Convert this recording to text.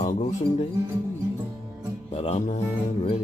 I'll go someday, but I'm not ready.